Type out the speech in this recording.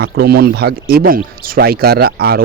আক্রমণ ভাগ এবং স্ট্রাইকাররা আরও।